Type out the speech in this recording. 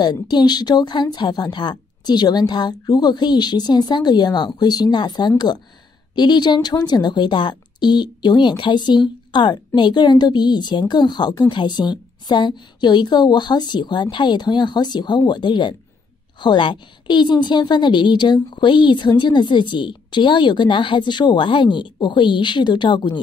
本电视周刊采访她，记者问她如果可以实现三个愿望，会许哪三个？李丽珍憧憬的回答：一、永远开心；二、每个人都比以前更好更开心；三、有一个我好喜欢，他也同样好喜欢我的人。后来，历尽千帆的李丽珍回忆曾经的自己，只要有个男孩子说我爱你，我会一世都照顾你。